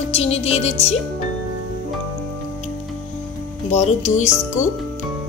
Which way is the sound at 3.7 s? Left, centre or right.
Left.